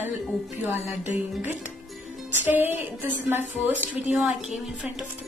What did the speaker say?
Hope you all are doing good. Today, this is my first video. I came in front of the